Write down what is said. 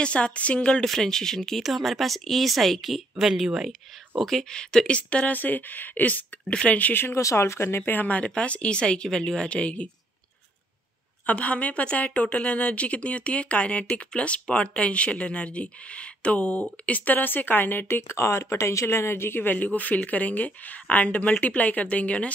के साथ single differentiation की तो हमारे पास ई साई की वैल्यू आई। ओके, तो इस तरह से इस डिफरेंशिएशन को सॉल्व करने पे हमारे पास ई साई की वैल्यू आ जाएगी। अब हमें पता है टोटल एनर्जी कितनी होती है, kinetic plus potential energy. तो इस तरह से काइनेटिक और पोटेंशियल एनर्जी की वैल्यू को फिल करेंगे एंड मल्टीप्लाई कर देंगे उन्हें।